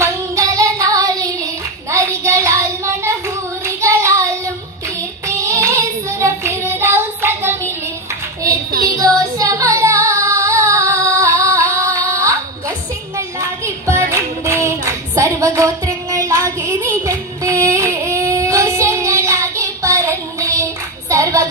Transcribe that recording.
മംഗളനാളിൽ നരികളാൽ മണഹൂറികളാലും തീർത്തേ സുരഫിർദൗസകമിൽ എത്തി ഘോഷമതാ. ഘോഷങ്ങളാകെ പരന്തേ സർവഗോത്രങ്ങളാകെ നിരന്തേ. ഘോഷങ്ങളാകെ പരന്നേ സർവ.